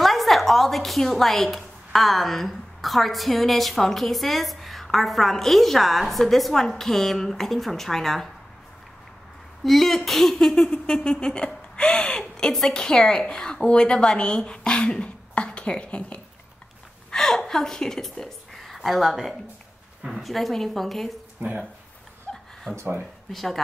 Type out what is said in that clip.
Realized that all the cute, like, cartoonish phone cases are from Asia. So this one came, I think, from China. Look! It's a carrot with a bunny and a carrot hanging. How cute is this? I love it. Do you like my new phone case? Yeah. That's funny. Michelle got